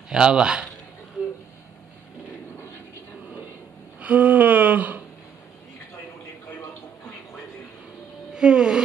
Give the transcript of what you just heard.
やばい。